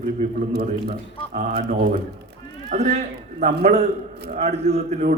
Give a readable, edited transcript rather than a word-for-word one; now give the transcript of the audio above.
People എന്ന് പറയുന്ന ആ നോവൽ, അതിനെ നമ്മൾ ആടുജീവിതത്തിലൂടെ.